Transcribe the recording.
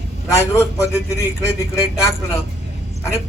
राजरोस पद्धतीने इकडे तिकडे टाकणं आणि.